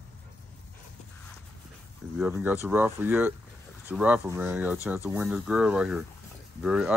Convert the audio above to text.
If you haven't got your raffle yet, get your raffle, man. You got a chance to win this girl right here. Very